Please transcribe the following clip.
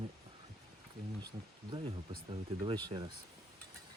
Звісно, куди його поставити? Давай ще раз.